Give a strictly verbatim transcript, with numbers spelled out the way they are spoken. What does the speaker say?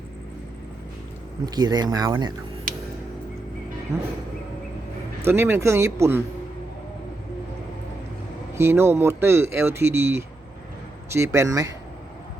มันกี่แรงมาวะเนี่ย หึ ตัวนี้เป็นเครื่องญี่ปุ่น Hino Motor Ltd Japan ไหม?